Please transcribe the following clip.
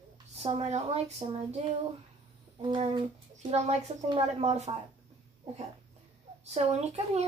Some I don't like, some I do. And then if you don't like something about it, modify it. Okay. So when you come here,